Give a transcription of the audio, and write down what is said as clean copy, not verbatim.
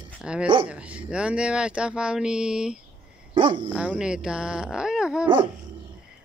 A ver, ¿dónde vas? ¿Dónde va esta Fauni? Fauneta. Ay, la Fauni.